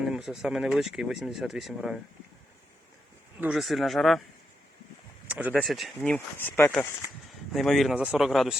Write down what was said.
Саме невеличкий 88 грамів. Дуже сильна жара. Вже 10 днів спека, неймовірно, за 40 градусів.